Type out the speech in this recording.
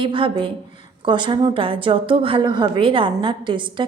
এইভাবে কষানোটা যত ভালো হবে রান্নার টেস্টটা।